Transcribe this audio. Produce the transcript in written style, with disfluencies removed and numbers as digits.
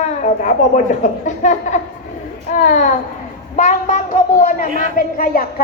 เอาถามอบจ บางขบวนน่ะมาเป็นขยักข